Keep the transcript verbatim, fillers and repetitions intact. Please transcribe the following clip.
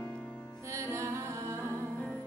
That I.